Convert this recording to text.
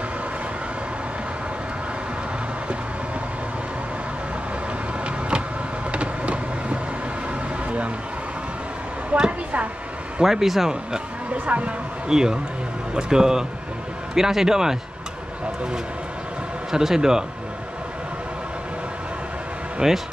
Yang Kuah bisa. Kuah pisah. Hampir sama. Iya. Waduh. Pirang sendok, Mas? Satu. Satu sendok. Wes.